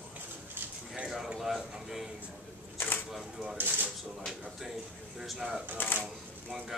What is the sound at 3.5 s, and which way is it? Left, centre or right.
Speech, right.